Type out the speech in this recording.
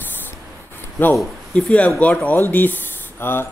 Now, if you have got all these